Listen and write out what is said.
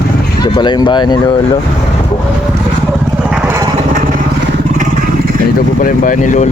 Ito pala yung bahay ni Lolo. Ganito po pala yung bahay ni Lolo.